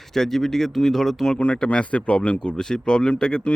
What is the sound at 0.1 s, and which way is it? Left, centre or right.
Speech, centre.